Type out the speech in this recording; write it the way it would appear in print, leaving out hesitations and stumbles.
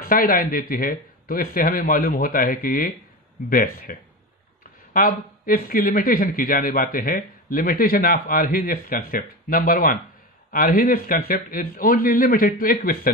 Oxide ion देती है, तो इससे हमें मालूम होता है कि ये बेस है। अब इसकी लिमिटेशन की जानिब आते हैं। Limitation of Arrhenius concept. Number 1, Arrhenius concept is only limited to aqueous।